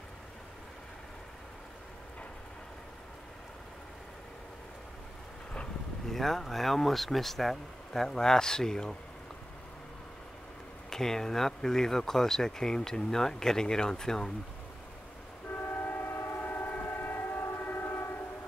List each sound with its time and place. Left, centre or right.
6.1 s speech: centre
10.9 s speech: centre
15.4 s train: left
16.2 s train: left
17.5 s train: left